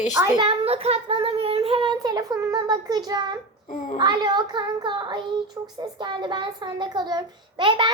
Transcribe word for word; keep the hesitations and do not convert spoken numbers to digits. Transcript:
İşte Ay ben buna katlanamıyorum. Hemen telefonuma bakacağım. Hmm. Alo kanka. Ay çok ses geldi. Ben sende kalıyorum. Ve ben